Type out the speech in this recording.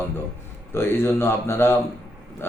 তো এই জন্য আপনারা।